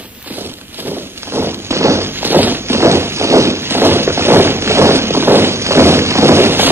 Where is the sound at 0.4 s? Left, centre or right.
Right.